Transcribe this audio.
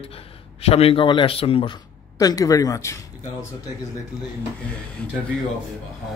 Shamim Kamal Ash. Thank you very much. You can also take his little interview of how.